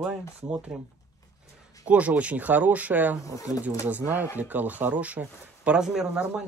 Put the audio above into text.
Смотрим. Кожа очень хорошая, вот люди уже знают, лекало хорошее. По размеру нормально.